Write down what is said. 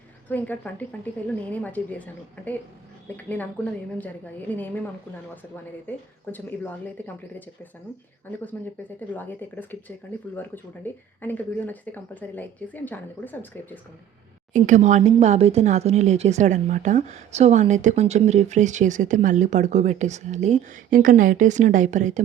So ఇంకా 2025లో నేనేం achieve చేశాను అంటే, లైక్ నేను అనుకున్నవి ఏమేమి జరిగాయి, నేను ఏమేమి అనుకున్నాను అసలు అనేది అయితే కొంచెం ఈ వ్లాగ్లో అయితే కంప్లీట్గా చెప్పేస్తాను. అందుకోసం అని చెప్పేసి అయితే వ్లాగ్ అయితే ఎక్కడ స్కిప్ చేయకండి, ఫుల్ వరకు చూడండి. అండ్ ఇంకా వీడియో నచ్చితే కంపల్సరీ లైక్ చేసి అండ్ ఛానల్ కూడా సబ్స్క్రైబ్ చేసుకోండి. ఇంకా మార్నింగ్ బాబు అయితే నాతోనే లేచేసాడనమాట. సో వాడినైతే కొంచెం రిఫ్రెష్ చేసి అయితే మళ్ళీ పడుకోబెట్టేసేయాలి. ఇంకా నైట్ వేసిన డైపర్ అయితే.